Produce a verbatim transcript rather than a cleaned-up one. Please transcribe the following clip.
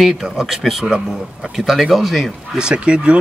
Olha que espessura boa. Aqui tá legalzinho. Esse aqui é de